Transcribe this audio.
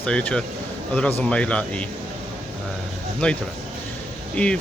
Dostajecie od razu maila i no i tyle. I